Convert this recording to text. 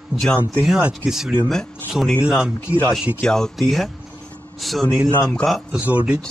जानते हैं आज की इस वीडियो में सुनील नाम की राशि क्या होती है, सुनील नाम का ज़ोडिएक